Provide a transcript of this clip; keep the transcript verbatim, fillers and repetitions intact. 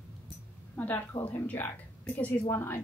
My dad called him Jack because he's one-eyed.